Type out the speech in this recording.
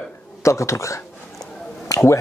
Dalka Turkiga.